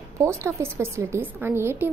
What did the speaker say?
Post office facilities and ATM.